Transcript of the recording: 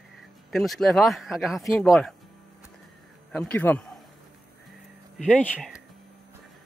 Temos que levar a garrafinha embora. Vamos que vamos. Gente.